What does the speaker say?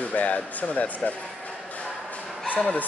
Too bad. Some of that stuff, some of the